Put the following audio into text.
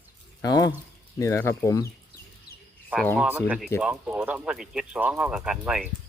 เอานี่แหละครับผม ปากคอมันก็สิ 207 สองตัวเนาะมันก็สิ72เฮาก็กันไว้